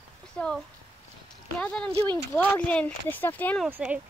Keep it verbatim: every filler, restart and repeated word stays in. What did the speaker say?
So now that I'm doing vlogs and the stuffed animal thing,